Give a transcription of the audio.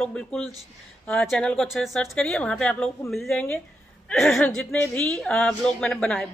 लोग बिल्कुल चैनल को अच्छे से सर्च करिए, वहाँ पे आप लोगों को मिल जाएंगे जितने भी ब्लॉग मैंने बनाए।